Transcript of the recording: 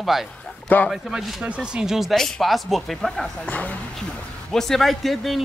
Vai. Tá. Vai ser uma distância assim, de uns 10 passos. Boto, vem pra cá, sai da zona de tiro. Você vai ter, Dani,